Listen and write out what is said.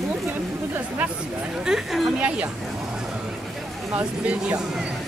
Hier unten ist das nass. Komm her hier. Geh mal aus dem Bild hier.